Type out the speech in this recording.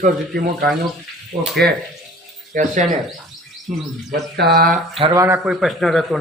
સિટીમાં ગાયનો fat SNF વત્તા ઠરવાના કોઈ પ્રશ્ન રહેતો.